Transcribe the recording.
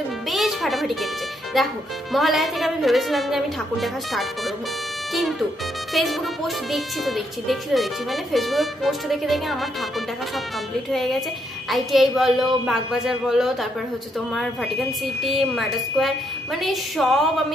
বেশ ফাটাফাটি কেটেছে। দেখো, মহালয়া থেকে আমি ভেবেছিলাম যে আমি ঠাকুর দেখা স্টার্ট করে দেবো, কিন্তু ফেসবুকে পোস্ট দেখছি তো দেখছি, দেখছি তো দেখছি, মানে ফেসবুকের পোস্ট দেখে দেখে আমার ঠাকুর দেখা সব কমপ্লিট হয়ে গেছে। আইটিআই বলো, বাগবাজার বলো, তারপর হচ্ছে তোমার Vatican city, murder square, মানে সব আমি।